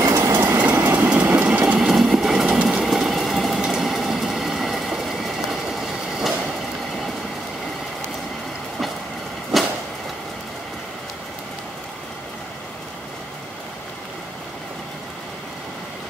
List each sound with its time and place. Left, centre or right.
0.0 s train: right
0.6 s vehicle: right
1.8 s sewing machine: centre
3.6 s train: centre
9.5 s a sound: centre